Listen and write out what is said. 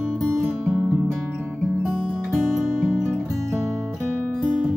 (no speech)